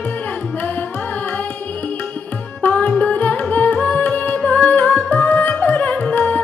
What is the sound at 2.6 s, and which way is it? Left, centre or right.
Music, left.